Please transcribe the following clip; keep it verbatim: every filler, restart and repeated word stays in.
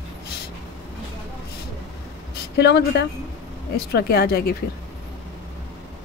हिलो मत बेटा, एक्स्ट्रा के आ जाएगी फिर।